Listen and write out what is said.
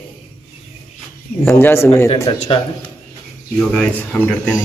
हमजा समेत। अच्छा है। यो गाइस, हम डरते नहीं।